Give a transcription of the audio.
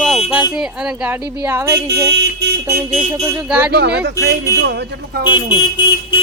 ઊભા છે અને ગાડી બી આવેલી છે, તો તમે જોઈ શકો છો ગાડીને. હવે તો ખાઈ લીધું, હવે કેટલું ખાવાનું?